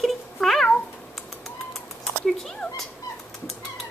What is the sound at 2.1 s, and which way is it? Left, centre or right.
Cat, centre.